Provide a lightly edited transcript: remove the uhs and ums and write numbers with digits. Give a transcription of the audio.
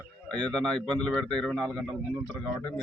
ఏదైనా ఇబ్బందులు పెడితే 24 గంటల ముందు ఉంటారు కాబట్టి.